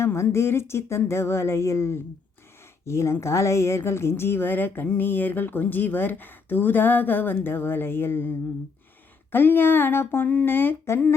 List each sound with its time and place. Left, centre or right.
0.0 s a woman's voice: left